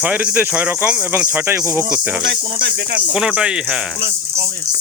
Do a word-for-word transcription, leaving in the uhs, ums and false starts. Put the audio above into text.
ছয় ঋতুতে ছয় রকম এবং ছয়টাই উপভোগ করতে হবে। কোনোটাই কোনোটাই বেটার নয়। কোনোটাই, হ্যাঁ। কমে।